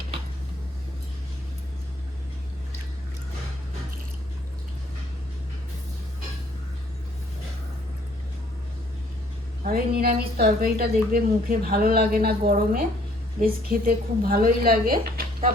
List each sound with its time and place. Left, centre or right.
9.6 s a woman's voice: right